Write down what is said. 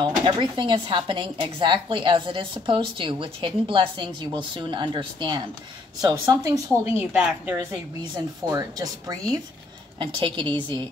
Everything is happening exactly as it is supposed to. With hidden blessings, you will soon understand. So if something's holding you back, there is a reason for it. Just breathe and take it easy.